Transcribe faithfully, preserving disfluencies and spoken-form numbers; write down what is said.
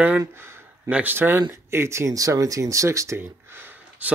Turn, next turn, eighteen, seventeen, sixteen.